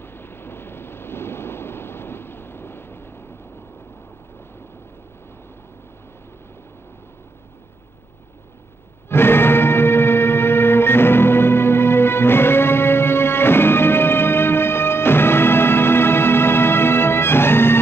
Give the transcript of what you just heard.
(no speech)